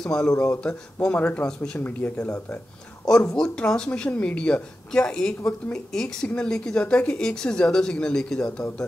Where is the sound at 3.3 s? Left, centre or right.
Centre.